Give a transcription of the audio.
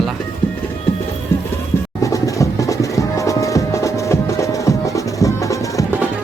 (no speech)